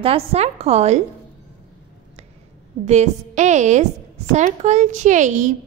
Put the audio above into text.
The circle. This is circle shape.